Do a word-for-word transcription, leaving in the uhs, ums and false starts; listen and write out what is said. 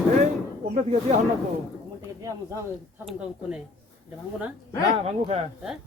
এই ওমরা থেকে দিয়ে হন লাগবো। আমার থেকে দিয়ে আমি থাকুন কাকুন কোনে এটা ভাঙবো না? না, ভাঙবো খা। হ্যাঁ।